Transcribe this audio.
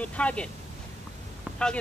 Target.